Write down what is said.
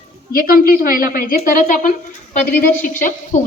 हे कंप्लीट व्हायला पाहिजे, तरच आपण पदवीधर शिक्षक होऊ.